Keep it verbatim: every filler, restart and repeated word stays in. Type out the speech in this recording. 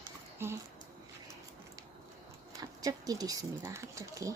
네. 학접기도 있습니다. 학접기.